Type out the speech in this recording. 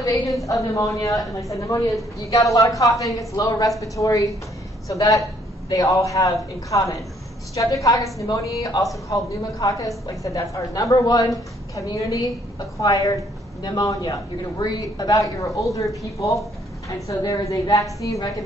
Agents of pneumonia, and like I said, pneumonia, you got a lot of coughing, it's lower respiratory, so that they all have in common. Streptococcus pneumoniae, also called pneumococcus, like I said, that's our number one community-acquired pneumonia. You're going to worry about your older people, and so there is a vaccine recommended.